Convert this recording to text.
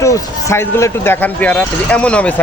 একটু সাইজগুলো একটু দেখান পেয়ারা, এমন হবে।